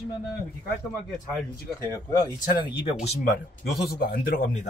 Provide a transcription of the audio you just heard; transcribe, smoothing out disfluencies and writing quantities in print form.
보시면은 이렇게 깔끔하게 잘 유지가 되어 있고요. 이 차량은 250마력, 요소수가 안 들어갑니다.